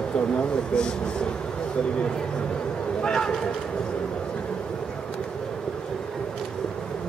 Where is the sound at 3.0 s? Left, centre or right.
Centre.